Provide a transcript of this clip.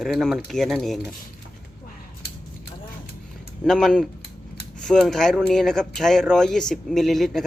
หรือน้ำมันเกียร์นั่นเองครับ น้ำมัน เฟืองท้ายรุ่นนี้นะครับใช้ 120 มิลลิลิตรนะ